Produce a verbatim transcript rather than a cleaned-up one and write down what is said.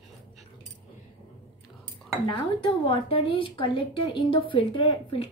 Now the water is collected in the filter, filter.